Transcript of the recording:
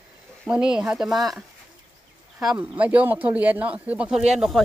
มื้อนี้เฮาจะมาค้ำมาโยงหมากทุเรียนเนาะ คือหมากทุเรียนบ่ค่อย